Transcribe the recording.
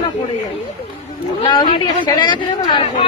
না, ওদিক থেকে ছেড়ে গেছে যখন আর।